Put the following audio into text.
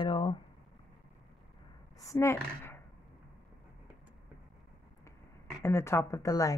Little snip in the top of the leg.